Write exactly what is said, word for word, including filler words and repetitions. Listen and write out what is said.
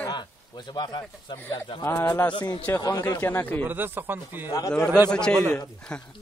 ها لالا څنګه چای خوند کوي که نه کوي؟ زبردست خوند کوي. زبردست چای دی.